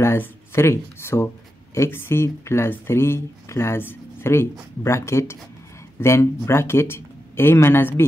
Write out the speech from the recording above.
Plus 3. So x plus 3 plus 3 bracket, then bracket a minus b.